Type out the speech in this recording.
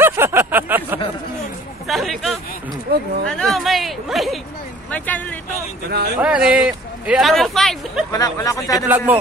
Sabi ko, ano, may channel ito. Ayan, ano, Channel 5. Wala akong channel. I-plug mo.